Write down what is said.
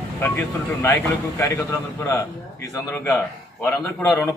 పనిచేస్తున్నటువంటి నాయకులకు, కార్యకర్తలందరూ కూడా ఈ సందర్భంగా వారందరూ కూడా రుణ.